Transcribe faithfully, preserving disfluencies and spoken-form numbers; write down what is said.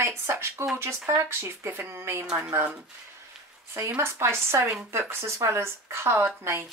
Make such gorgeous bags you've given me, my mum. So you must buy sewing books as well as card making.